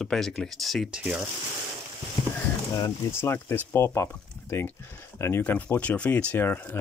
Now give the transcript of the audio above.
To basically sit here, and it's like this pop-up thing, and you can put your feet here.